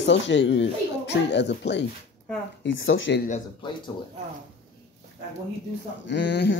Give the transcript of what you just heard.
Associated with treat as a play. Huh? He's associated as a play toy. Oh. Like when he do something. Mm-hmm.